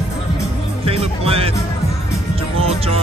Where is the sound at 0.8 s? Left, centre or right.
Right.